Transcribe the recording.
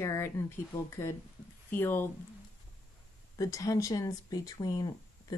Share it and people could feel the tensions between the